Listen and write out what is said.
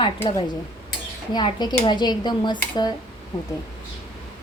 आटलं पाहिजे. हे आटले की भाजी एकदम मस्त होते.